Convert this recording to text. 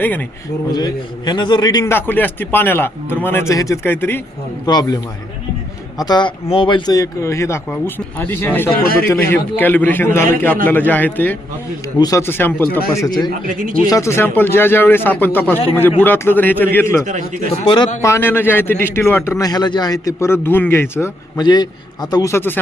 आहे का नाही? म्हणजे ह्यानं जर रिडिंग दाखवली असती पाण्याला तर म्हणायचं ह्याच्यात काहीतरी प्रॉब्लेम आहे. आता मोबाईलचं एक हे दाखवा. ऊस अशा पद्धतीने हे कॅलिब्रेशन झालं की आपल्याला जे आहे ते ऊसाचं सॅम्पल तपासायचं आहे. ऊसाचं सॅम्पल ज्या ज्या वेळेस आपण तपासतो, म्हणजे बुडातलं जर ह्याच्यात घेतलं तर परत पाण्यानं जे आहे ते डिस्टिल वॉटरनं ह्याला जे आहे ते परत धुवून घ्यायचं. म्हणजे आता ऊसाचं.